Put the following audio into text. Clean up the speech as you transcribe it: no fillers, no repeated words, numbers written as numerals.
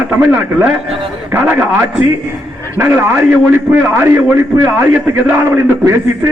தமிழ்நாட்டில் கழக ஆட்சி, நாங்கள் ஆரிய ஒழிப்பு, ஆரிய ஒழிப்பு, ஆரியத்துக்கு எதிரானவர்கள் என்று பேசிட்டு.